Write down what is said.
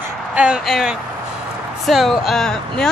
Anyway, so the